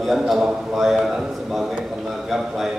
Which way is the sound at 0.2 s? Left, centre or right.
Centre.